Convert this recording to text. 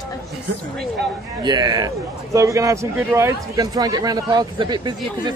Yeah. So we're going to have some good rides. We're going to try and get around the park. It's a bit busier because it's